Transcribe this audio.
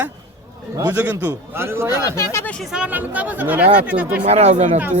বুঝো কিন্তু। না, তোর তো মারা হবে না তুই।